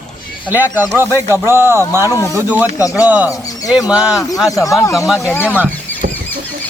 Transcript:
અલે આ કગડો ભાઈ ગબડો, માનું મોઢું જોવો જ કગડો. એ માં, આ સભાન કમા કહેજે માં.